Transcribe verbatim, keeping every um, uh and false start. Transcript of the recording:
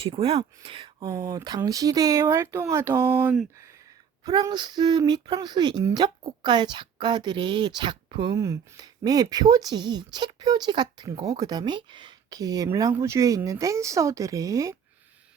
이고요. 어, 당시대에 활동하던 프랑스 및 프랑스 인접 국가의 작가들의 작품의 표지, 책 표지 같은 거, 그 다음에 이렇게 물랑루즈에 있는 댄서들의.